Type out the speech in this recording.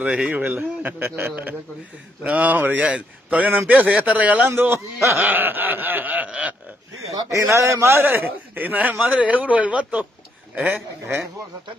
Reí, ¿verdad? No, hombre, ya, todavía no empieza, ya está regalando. Y nada de madre, y nada de madre euro el vato.